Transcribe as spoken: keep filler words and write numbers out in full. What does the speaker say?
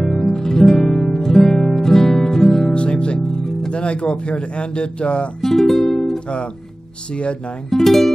Same thing. And then I go up here to end it, uh, uh, C add nine.